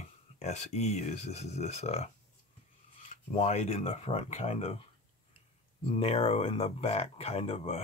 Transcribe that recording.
SE used. This is this wide in the front, kind of narrow in the back kind of a